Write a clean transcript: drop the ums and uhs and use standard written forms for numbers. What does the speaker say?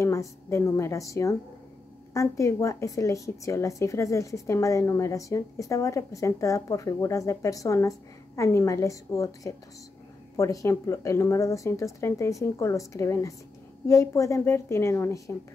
De numeración antigua es el egipcio. Las cifras del sistema de numeración estaba representada por figuras de personas, animales u objetos. Por ejemplo, el número 235 lo escriben así. Y ahí pueden ver, tienen un ejemplo.